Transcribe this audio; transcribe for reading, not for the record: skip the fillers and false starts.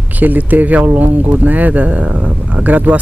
Que ele teve ao longo, né, da graduação.